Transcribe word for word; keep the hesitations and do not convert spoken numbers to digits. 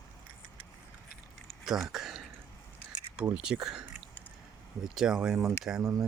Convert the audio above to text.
Так, пультик. Витягуємо антенну.